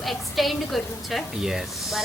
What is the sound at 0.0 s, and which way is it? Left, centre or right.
A woman's voice, centre.